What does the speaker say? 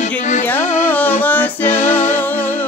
Džiaugiausia.